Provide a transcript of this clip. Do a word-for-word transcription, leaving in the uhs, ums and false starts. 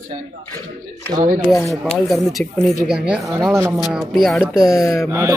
சரி ஓகே, அவங்க பால் கறந்து செக் பண்ணிட்டு இருக்காங்க. அதனால் நம்ம அப்படியே அடுத்த மாடை.